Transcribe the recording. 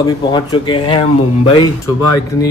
अभी पहुंच चुके हैं मुंबई। सुबह इतनी